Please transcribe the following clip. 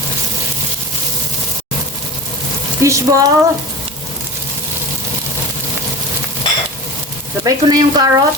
Fishball. Sabay ko na yung carrot.